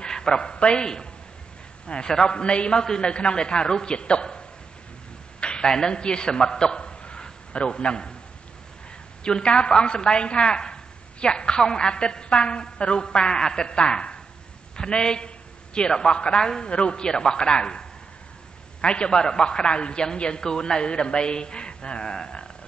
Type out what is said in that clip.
ប្រពៃសរុបន័យមកគឺនៅក្នុងដែលថារូបជាទុក្ខតែនឹងជាសមុទ្រទុក្ខរូបនឹងជួនកាលព្រះអង្គសម្ដែងថាចក្ខុងអតិតាំងរូបាអតិតាភ្នែកជារបស់ក្តៅរូបជារបស់ក្តៅហើយចុះបើរបស់ក្តៅអញ្ចឹងយើងគួរនៅដើម្បី។